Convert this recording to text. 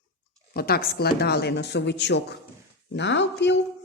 Отак складали носовичок навпіл.